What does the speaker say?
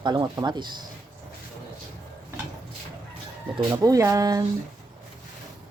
Talong at kamatis. Luto na po yan.